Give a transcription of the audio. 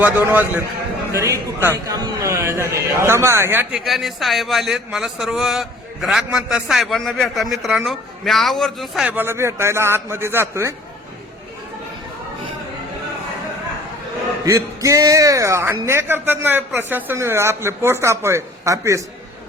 2:15 वाजलेत. तरी कुठलंही काम झालेलं आहे. थांबा, ह्या ठिकाणी साहेब आलेत. मला सर्व ग्राहक म्हणतात साहेबांना भेटा. मित्रांनो, मी आवर्जून साहेबाला भेटायला आतमध्ये जातोय. इतके अन्याय करतात ना प्रशासन, आपले पोस्ट ऑफिस.